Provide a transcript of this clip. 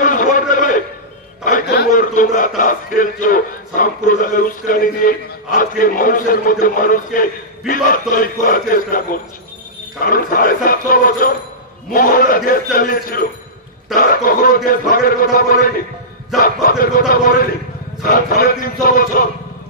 Vote দেবে। তাই তো তোমরা তাস খেলছো, সাম্প্রদায়িক উস্কানি দিয়ে আজকে মানুষের মধ্যে মানুষকে বিবাদ তৈরি করার চেষ্টা করছো। কারণ 750 বছর মুঘলরা দেশ চালিয়েছিল, তারা কখনো দেশ ভাগের কথা বলেনি, জাতপাতের কথা বলেনি। 350 বছর।